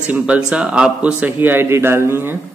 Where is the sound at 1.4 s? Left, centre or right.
Right.